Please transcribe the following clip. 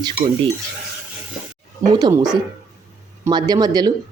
మూత మూసి మధ్య మధ్యలో.